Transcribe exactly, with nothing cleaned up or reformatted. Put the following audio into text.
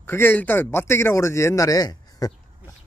그게 일단 맞대기라고 그러지, 옛날에.